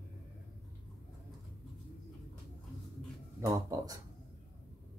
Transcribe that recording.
Dá uma pausa.